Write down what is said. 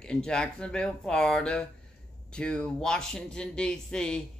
In Jacksonville, Florida, to Washington, D.C.